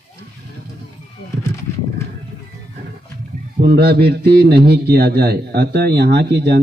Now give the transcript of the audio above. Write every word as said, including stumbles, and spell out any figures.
पुनरावृत्ति नहीं किया जाए। अतः यहाँ की जनता।